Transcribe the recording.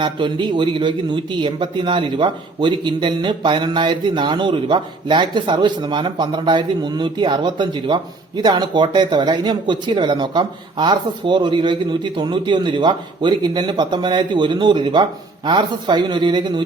20 ഒരു കിലോയ്ക്ക് 184 രൂപ, ഒരു കിൻഡലിന് 18,400 രൂപ. ലാക്ടസ് 60% 12,365 രൂപ. ഇതാണ് കോട്ടയത്തെ വില. ഇനി നമുക്ക് കൊച്ചിയിലെ വില നോക്കാം. RSS 4 ഒരു കിലോയ്ക്ക് 191 രൂപ, ഒരു കിൻഡലിന് 19,100 രൂപ. RSS 5-ന് ഒരു കിലോയ്ക്ക്